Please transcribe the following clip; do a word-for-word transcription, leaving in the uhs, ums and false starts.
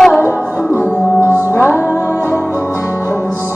From others right from the